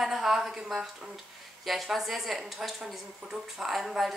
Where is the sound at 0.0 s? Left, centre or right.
Centre.